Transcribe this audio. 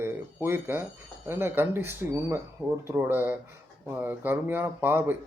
போயிருக்கேன். ஏன்னா கண் திருஷ்டி உண்மை. ஒருத்தரோட கடுமையான பார்வை.